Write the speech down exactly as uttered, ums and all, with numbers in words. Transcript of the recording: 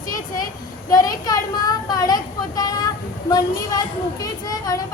છે. દરેક કાર્ડમાં બાળક પોતાના મનની વાત મૂકે છે અને.